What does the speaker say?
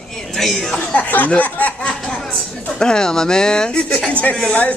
Damn. Look. Damn, my man.